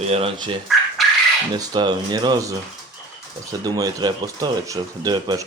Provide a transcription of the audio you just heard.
Я раніше не ставив ні разу. А це, думаю, треба поставити, щоб ДВП.